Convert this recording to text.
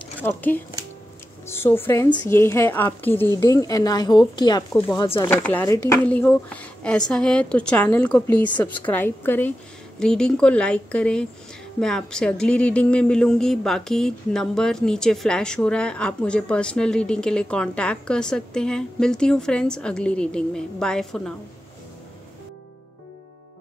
Okay, so friends, ये है आपकी reading and I hope कि आपको बहुत ज़्यादा क्लैरिटी मिली हो। ऐसा है तो चैनल को प्लीज़ सब्सक्राइब करें, रीडिंग को लाइक करें। मैं आपसे अगली रीडिंग में मिलूंगी। बाकी नंबर नीचे फ्लैश हो रहा है, आप मुझे पर्सनल रीडिंग के लिए कांटेक्ट कर सकते हैं। मिलती हूँ फ्रेंड्स अगली रीडिंग में। Bye for now.